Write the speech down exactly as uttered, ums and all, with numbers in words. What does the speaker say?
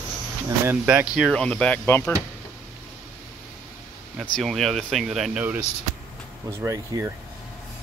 And then back here on the back bumper, that's the only other thing that I noticed was right here.